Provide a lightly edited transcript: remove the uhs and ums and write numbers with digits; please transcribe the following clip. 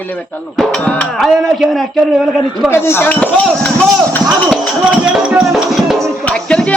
పెట్టాలి నువ్వు. అదే నాకేమైనా అక్కలు ఎవరికైనా ఇచ్చుకో. అక్కడికి.